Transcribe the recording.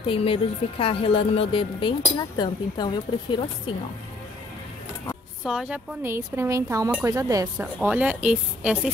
Tenho medo de ficar relando meu dedo bem aqui na tampa, então eu prefiro assim, ó. Só japonês pra inventar uma coisa dessa. Olha essa.